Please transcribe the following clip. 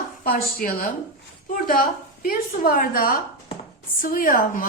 Başlayalım. Burada bir su bardağı sıvı yağım var.